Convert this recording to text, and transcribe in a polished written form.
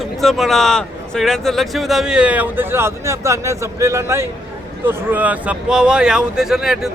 तुमचं म्हणा, सगळ्यांचं लक्ष वेधावी या उद्देशाने. अजूनही आमचा अन्याय संपलेला नाही, तो संपवावा या उद्देशाने. या.